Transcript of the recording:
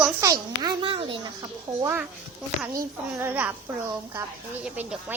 วมใส่ง่ายมากเลยนะครับ เพราะว่ารองเท้านี้เป็นระดับโปรครับอันนี้จะเป็นดอกไม้